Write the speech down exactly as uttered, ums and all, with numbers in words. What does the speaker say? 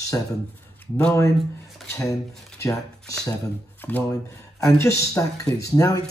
Seven, nine, ten, jack, seven, nine, and just stack these. Now it